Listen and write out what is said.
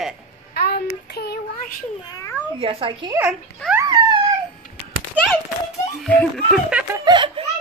Can you wash it now? Yes, I can. Thank you, thank you, thank you.